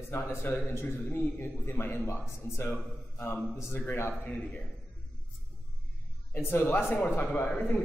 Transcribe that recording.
It's not necessarily intrusive to me within my inbox. And so this is a great opportunity here. And so the last thing I want to talk about, everything we